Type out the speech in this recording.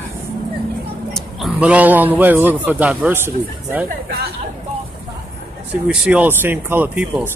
But all along the way, we're looking for diversity, right? See if we see all the same color people.